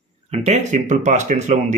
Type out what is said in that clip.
అంటే simple past టెన్స్లో ఉంది.